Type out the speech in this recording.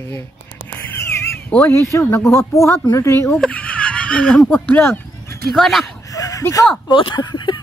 Oy, Jesus, naghuhap-huhap, nagliog. Uy, amot lang. Di ko na. Di ko.